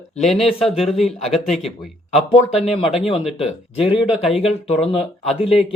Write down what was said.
ലെനേസ ധൃതിയിൽ അകത്തേക്ക് പോയി. അപ്പോൾ തന്നെ മടങ്ങി വന്നിട്ട് ജെറിയുടെ കൈകൾ തുറന്ന് അതിലേക്ക്